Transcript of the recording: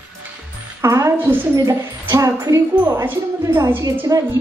아, 좋습니다. 자, 그리고 아시는 분들도 아시겠지만.